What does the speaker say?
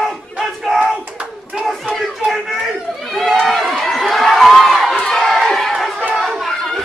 Let's go! Come on, somebody join me! Come on! Come on! Let's go! Let's go!